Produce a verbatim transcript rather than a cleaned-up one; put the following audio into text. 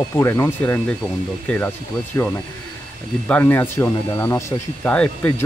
Oppure non si rende conto che la situazione di balneazione della nostra città è peggiorata.